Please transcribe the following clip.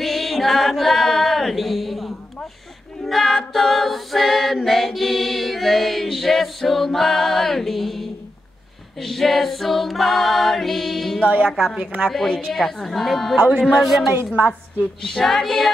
Vína nalí, na to se nedívej, že jsou malí, že jsou malí. No, jaká pěkná kulička. A už můžeme jít mastit. Však.